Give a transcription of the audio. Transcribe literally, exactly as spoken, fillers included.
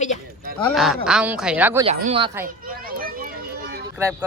હા, આ હું ખાઈ રાખો જા, હું આ ખાઈ. સબસ્ક્રાઇબ.